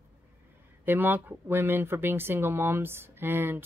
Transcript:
They mock women for being single moms and